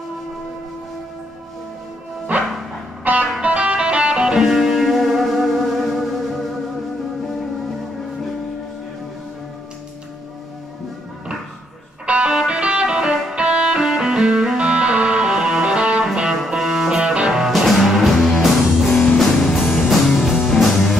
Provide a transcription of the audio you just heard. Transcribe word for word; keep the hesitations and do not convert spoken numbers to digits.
(no speech)